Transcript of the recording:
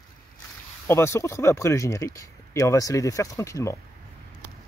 On va se retrouver après le générique et on va se les défaire tranquillement.